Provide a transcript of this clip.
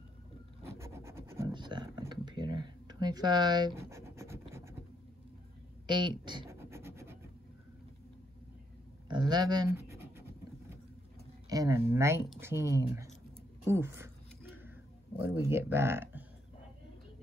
What is that, my computer? 25, 8, 11, and a 19. Oof. What do we get back?